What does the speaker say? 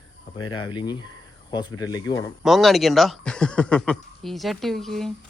അപ്പോൾ രാവിലെ ഇനി ഹോസ്പിറ്റലിലേക്ക് പോകണം. മോൻ കാണിക്കണ്ടോ? ഈ ചട്ടി നോക്കി.